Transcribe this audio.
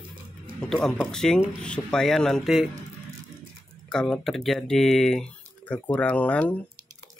Untuk unboxing supaya nanti kalau terjadi kekurangan.